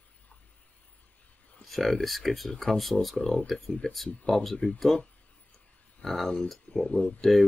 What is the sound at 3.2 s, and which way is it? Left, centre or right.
Speech, centre.